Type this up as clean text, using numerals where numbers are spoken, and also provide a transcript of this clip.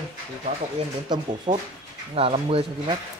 Từ khóa cọc yên đến tâm cổ phốt là 50 cm.